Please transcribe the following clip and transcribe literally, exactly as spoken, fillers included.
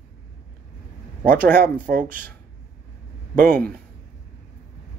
Watch what happens, folks. Boom.